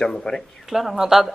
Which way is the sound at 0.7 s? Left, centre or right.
Centre.